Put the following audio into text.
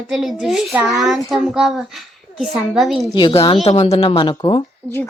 దృష్టాంతముగా సంభవించి యుగాంతమందున్న మనకు.